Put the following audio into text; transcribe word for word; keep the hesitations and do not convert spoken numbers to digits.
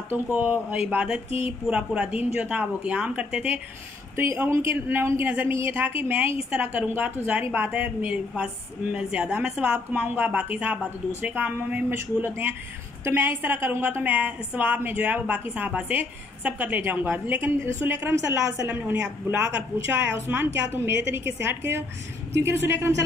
को इबादत की, पूरा पूरा दिन जो था वो क़याम करते थे। तो उनके उनकी नज़र में ये था कि मैं इस तरह करूँगा तो ज़ाहिर बात है मेरे पास मैं ज़्यादा मैं सवाब कमाऊँगा, बाकी सहाबा तो दूसरे कामों में मशगूल होते हैं, तो मैं इस तरह करूँगा तो मैं सवाब में जो है वो बाकी सहाबा से सबकत ले जाऊँगा। लेकिन रसूल अकरम सल्लल्लाहु अलैहि वसल्लम ने उन्हें बुला कर पूछा है, उस्मान क्या तुम मेरे तरीके से हट गए हो? क्योंकि रसूल अकरम।